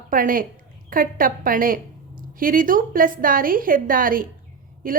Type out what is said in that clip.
ಅಪ್ಪಣೆ, ಕಟ್ಟಪ್ಪಣೆ. ಹಿರಿದು ಪ್ಲಸ್ ದಾರಿ, ಹೆದ್ದಾರಿ. ಇಲ್ಲಿ.